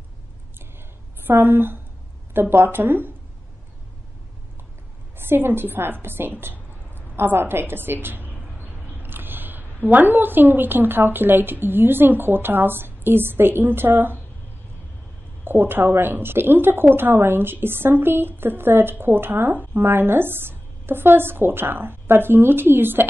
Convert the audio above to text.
From the bottom 75% of our data set. One more thing we can calculate using quartiles is the interquartile range. The interquartile range is simply the third quartile minus the first quartile, but you need to use the